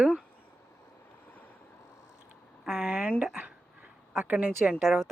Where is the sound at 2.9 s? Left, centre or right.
Centre.